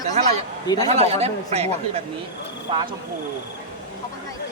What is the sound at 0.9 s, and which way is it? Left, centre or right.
A man's voice, right.